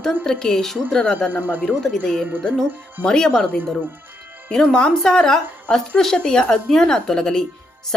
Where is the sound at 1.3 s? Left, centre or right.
Right.